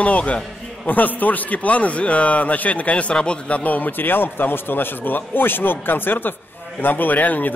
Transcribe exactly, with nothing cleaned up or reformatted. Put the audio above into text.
Много. У нас творческие планы э, начать наконец-то работать над новым материалом, потому что у нас сейчас было очень много концертов, и нам было реально не до.